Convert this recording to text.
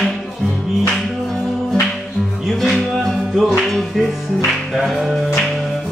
君の夢はどうですか？